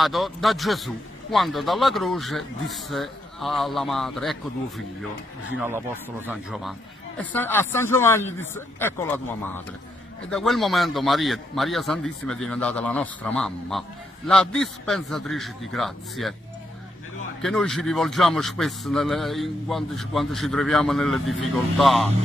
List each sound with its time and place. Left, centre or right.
0.0 s a man's voice: centre
6.2 s a man's voice: centre
17.4 s a man's voice: centre